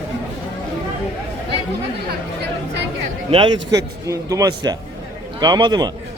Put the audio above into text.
Nerede tüket domatesler? Kalmadı mı?